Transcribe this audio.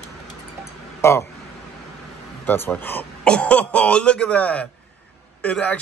Oh, that's why. Oh, look at that. It actually.